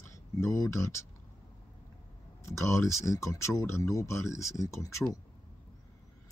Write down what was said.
Know that God is in control, that nobody is in control.